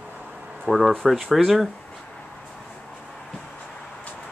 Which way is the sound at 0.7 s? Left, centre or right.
Centre.